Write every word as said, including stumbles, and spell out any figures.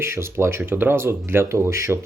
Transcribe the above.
Що сплачують одразу для того, щоб